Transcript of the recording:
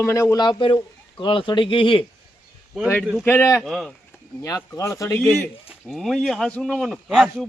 મને ઓલા ઉપર કળ સડી ગઈ છે. પેટ દુખે ને. ન્યા કળ સડી ગઈ છે. હું ઈ હાસુ ન માનું. હાસુ.